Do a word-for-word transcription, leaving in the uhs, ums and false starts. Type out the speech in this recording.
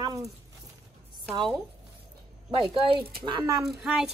năm, sáu, bảy cây, mã năm, hai.